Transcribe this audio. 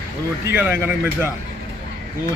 ஒரு ஒரு டீக்காரன் கணக்கு மாதிரி தான். ஒரு.